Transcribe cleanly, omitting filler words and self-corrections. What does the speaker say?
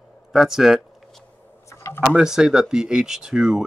That's it. I'm going to say that the H2